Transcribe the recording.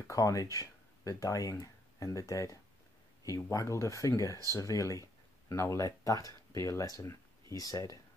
The carnage, the dying and the dead. He waggled a finger severely. "Now let that be a lesson," he said.